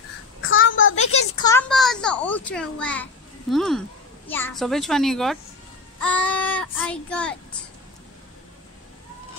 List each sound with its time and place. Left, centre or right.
0.4 s child singing: left
0.9 s a sound: centre
4.3 s a child's voice: centre